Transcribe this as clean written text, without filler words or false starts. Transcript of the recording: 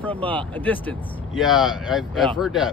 From a distance. Yeah, I've heard that.